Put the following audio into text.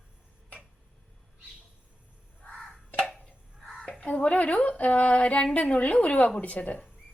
അതുപോലെ ഒരു 2 നുള്ളു ഉലുവ പൊടിച്ചത്.